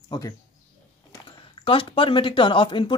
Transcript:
Okay, cost per metric ton of input.